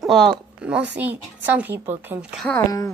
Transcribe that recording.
Well, mostly some people can come.